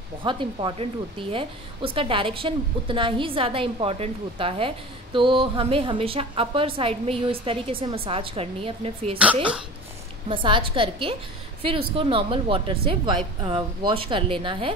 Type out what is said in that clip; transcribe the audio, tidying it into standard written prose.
बहुत इंपॉर्टेंट होती है, उसका डायरेक्शन उतना ही ज़्यादा इम्पॉर्टेंट होता है। तो हमें हमेशा अपर साइड में यूँ इस तरीके से मसाज करनी है, अपने फेस पे मसाज करके फिर उसको नॉर्मल वाटर से वॉश कर लेना है।